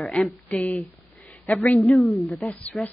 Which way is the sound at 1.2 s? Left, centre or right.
Left.